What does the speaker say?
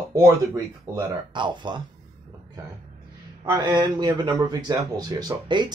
Or the Greek letter alpha. Okay. All right, and we have a number of examples here. So eta.